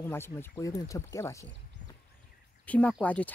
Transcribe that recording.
고구마 심어주고 여기는 전부 깨밭이에요. 비 맞고 아주.